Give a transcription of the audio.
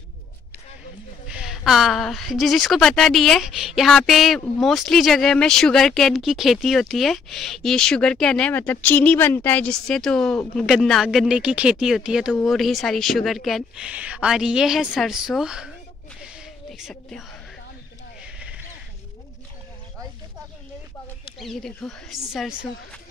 जिसको पता नहीं है, यहाँ पे मोस्टली जगह में शुगर कैन की खेती होती है। ये शुगर कैन है, मतलब चीनी बनता है जिससे, तो गन्ने की खेती होती है। तो वो रही सारी शुगर कैन। और ये है सरसों, देख सकते हो, ये देखो सरसों।